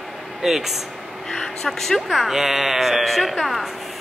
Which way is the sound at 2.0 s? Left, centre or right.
Centre.